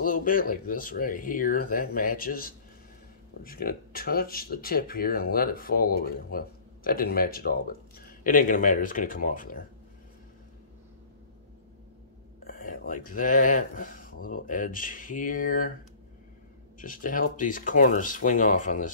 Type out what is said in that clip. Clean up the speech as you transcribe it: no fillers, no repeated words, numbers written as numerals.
A little bit like this right here, that matches. We're just gonna touch the tip here and let it fall over there. Well, that didn't match at all, but it ain't gonna matter. It's gonna come off of there. Like that. A little edge here, just to help these corners swing off on this.